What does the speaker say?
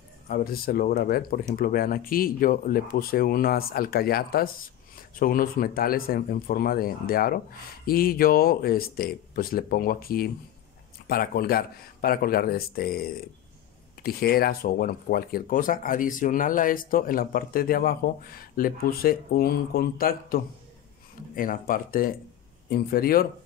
A ver si se logra ver. Por ejemplo, vean aquí, yo le puse unas alcayatas, son unos metales en forma de aro, y yo pues le pongo aquí para colgar tijeras o bueno, cualquier cosa. Adicional a esto, en la parte de abajo le puse un contacto en la parte inferior.